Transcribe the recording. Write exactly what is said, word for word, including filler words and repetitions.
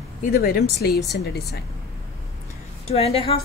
ഇത് വരും സ്ലീവ്സിന്റെ design. Two and half.